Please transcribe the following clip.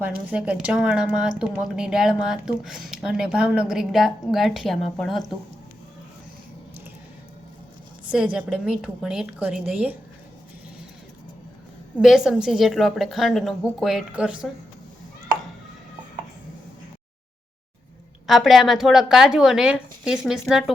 છે કે ચવાણામાં હતું, મગની દાળમાં હતું અને ભાવનગરી ગાંઠિયામાં પણ હતું. સેજ આપણે મીઠું પણ એડ કરી દઈએ. 2 ચમચી જેટલો આપણે ખાંડનો ભૂકો એડ કરશું. આપણે આમાં થોડા કાજુ અને કિસમિસના.